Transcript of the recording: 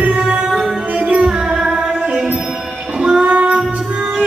รักไม่ได้ ความใช่